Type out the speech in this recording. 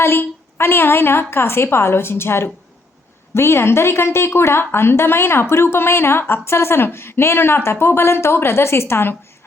అని ఆయన కాసేపు ఆలోచించారు. వీరందరికంటే కూడా అందమైన అపురూపమైన అప్సరసను నేను నా తపోబలంతో ప్రదర్శిస్తాను.